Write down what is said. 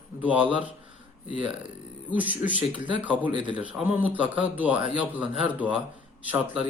Dualar üç şekilde kabul edilir. Ama mutlaka dua, yapılan her dua şartları.